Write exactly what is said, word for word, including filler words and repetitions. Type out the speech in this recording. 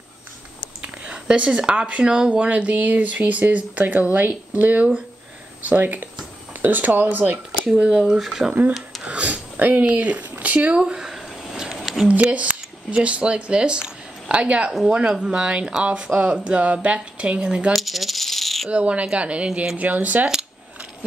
This is optional. One of these pieces, like a light blue. It's like as tall as like two of those or something. You need two discs just like this. I got one of mine off of the bacta tank and the gunship, the one I got in an Indiana Jones set.